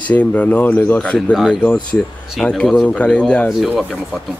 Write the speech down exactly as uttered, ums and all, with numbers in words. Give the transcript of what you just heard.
Sembra, no? Negozio per negozio, anche sì, negozio con un calendario. Negozio, abbiamo fatto un